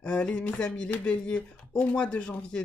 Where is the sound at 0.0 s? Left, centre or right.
Left.